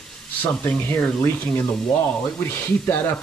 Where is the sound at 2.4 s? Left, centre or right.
Left.